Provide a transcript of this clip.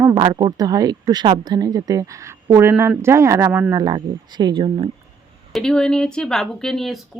বার করতে হয় একটু সাবধানে, যাতে পড়ে না যায় আর আমার না লাগে, সেই জন্যই। রেডি হয়ে নিয়েছি বাবুকে নিয়ে স্কুল।